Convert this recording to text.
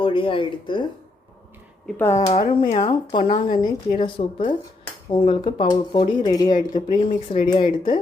பொடி ஆகிடுது. இப்போ அருமையாக பொன்னாங்கண்ணி கீரை சூப்பு உங்களுக்கு பொடி ரெடி ஆகிடுது, ப்ரீமிக்ஸ் ரெடி ஆகிடுது.